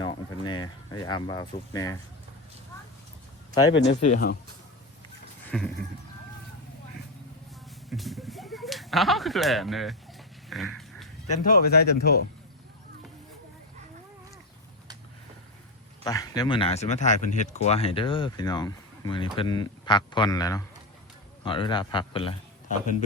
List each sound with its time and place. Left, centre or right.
0.0 s speech: centre
3.7 s speech: left
5.5 s a sound: centre
7.9 s a sound: centre
10.5 s dog: centre
11.3 s speech: left
16.0 s speech: centre